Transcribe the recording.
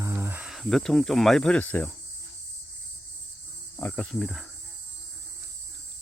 몇 통 좀 많이 버렸어요. 아깝습니다.